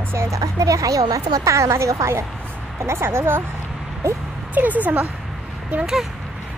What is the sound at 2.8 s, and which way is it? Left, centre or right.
Speech, right.